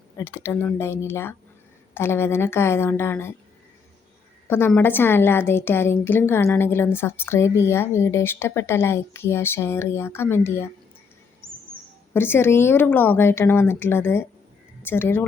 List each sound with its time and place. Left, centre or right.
0.2 s a woman's voice: centre
4.4 s a woman's voice: centre
11.4 s bird: right
12.1 s a woman's voice: centre